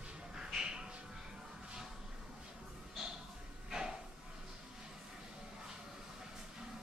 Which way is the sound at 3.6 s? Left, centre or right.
Centre.